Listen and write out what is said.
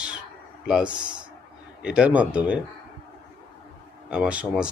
Plus এটার মাধ্যমে আমার সমাজ।